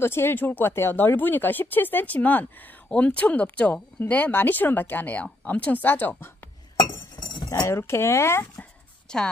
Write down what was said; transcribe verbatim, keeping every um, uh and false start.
제일 좋을 것 같아요. 넓으니까 십칠 센티미터면 엄청 넓죠. 근데 만 이천 원밖에 안 해요. 엄청 싸죠. 자, 요렇게. 자.